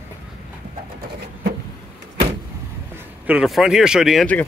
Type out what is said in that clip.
Go to the front here, show you the engine.